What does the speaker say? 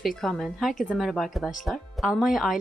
Willkommen. Herkese merhaba arkadaşlar. Almanya Aile